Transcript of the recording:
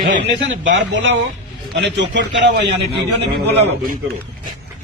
એમને છે ને બહાર બોલાવો અને ચોખવટ કરાવો અહીંયા અને ટીડીઓને બી બોલાવો. બંધ કરો.